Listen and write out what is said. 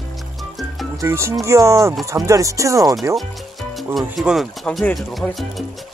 되게 신기한 뭐 잠자리 수채도 나왔네요. 이거는 방생해 주도록 하겠습니다.